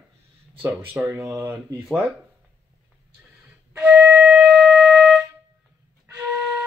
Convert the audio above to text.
So we're starting on E flat.